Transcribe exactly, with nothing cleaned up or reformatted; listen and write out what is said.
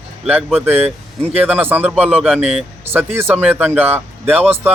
లేకపోతే ఇంకేదైనా సందర్భాల్లో కానీ సతీ సమేతంగా దేవస్థానం.